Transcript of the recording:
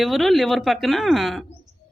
Liver పక్కన.